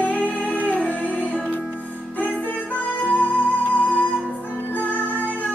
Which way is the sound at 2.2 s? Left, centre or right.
Left.